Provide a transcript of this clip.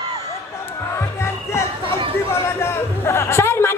Sir.